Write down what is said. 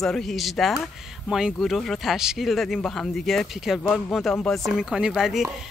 2018 ما این گروه رو تشکیل دادیم، با همدیگه pickleball مدام بازی می‌کنیم، ولی.